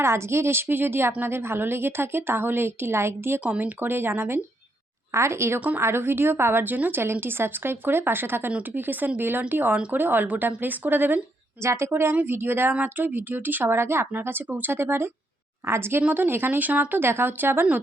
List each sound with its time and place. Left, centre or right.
0.0 s a woman's voice: right
5.1 s a woman's voice: right
5.5 s a woman's voice: right
5.8 s speech: right
6.7 s a woman's voice: right
7.0 s speech: right
11.6 s a woman's voice: right
17.0 s speech: right